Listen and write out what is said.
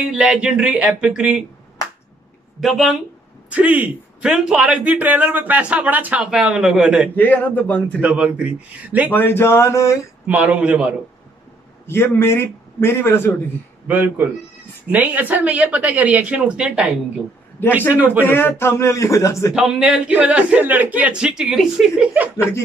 Legendary एपिकरी दबंग 3 film फारक थी। Trailer में पैसा बड़ा छापा है हम लोगों ने। ये है ना दबंग 3। दबंग 3। लेकिन भाईजान मारो मुझे मारो, ये मेरी वजह से उठी थी। बिल्कुल नहीं, असल में ये पता है क्या रिएक्शन उठते हैं टाइम के रिएक्शन उठते हैं थंबनेल की वजह से। थंबनेल की वजह से लड़की अच्छी टिकरी सी लड़की।